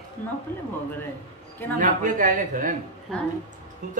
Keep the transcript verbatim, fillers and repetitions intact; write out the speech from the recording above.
नपले भऽ गेलै केना? नापिए के आयले छलनि। हाँ। तू।